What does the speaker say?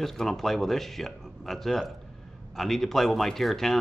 Just gonna play with this shit. That's it. I need to play with my tier 10.